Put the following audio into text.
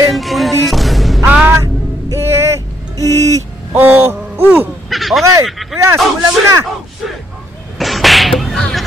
Kundi A, E, I, O, U. Okay, kuya, simulan mo na.